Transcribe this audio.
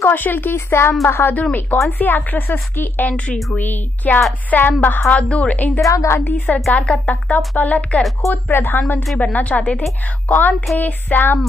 कौशल की सैम बहादुर में कौन सी एक्ट्रेसेस की एंट्री हुई? क्या सैम बहादुर इंदिरा गांधी सरकार का तख्ता पलटकर खुद प्रधानमंत्री बनना चाहते थे? कौन थे सैम?